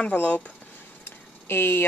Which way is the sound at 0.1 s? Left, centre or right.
Left.